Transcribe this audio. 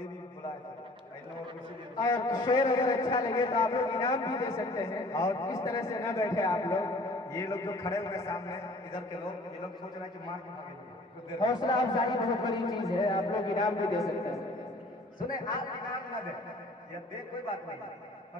भी बुलाए थे, इन लोगों को कुर्सी। और शेर अगर अच्छा लगे तो आप लोग इनाम भी दे सकते हैं। और इस तरह से ना बैठे आप लोग। ये लोग जो खड़े हुए सामने इधर के लोग, ये लोग सोच रहे हैं कि मार के भागेंगे। हौसला अफजाई बहुत बड़ी चीज है, आप लोग इनाम भी दे सकते हैं। सुने, आप इनाम ना दे या दे कोई बात नहीं।